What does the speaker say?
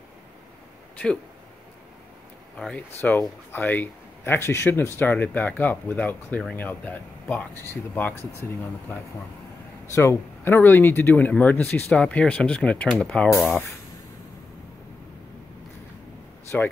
2. All right, so I actually shouldn't have started it back up without clearing out that box. You see the box that's sitting on the platform. So I don't really need to do an emergency stop here, so I'm just going to turn the power off so I